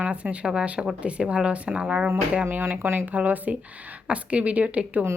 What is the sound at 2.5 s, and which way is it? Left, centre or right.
Speech, right.